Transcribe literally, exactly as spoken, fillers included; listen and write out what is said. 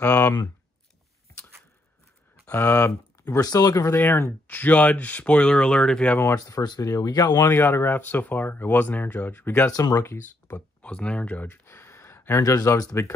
Um, um, we're still looking for the Aaron Judge. Spoiler alert if you haven't watched the first video. We got one of the autographs so far. It wasn't Aaron Judge. We got some rookies, but it wasn't Aaron Judge. Aaron Judge is obviously the big